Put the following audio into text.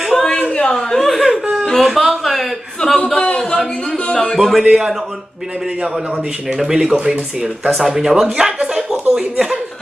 Oh my God. Oh, bakit? Proud ako. Binibili niya ako ng conditioner, nabili ko cream silk. Tapos sabi niya, wag yan kasi putuhin yan.